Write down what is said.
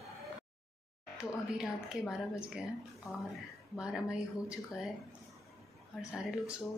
तो अभी रात के 12 बज गए हैं और 12 मई हो चुका है और सारे लोग सो।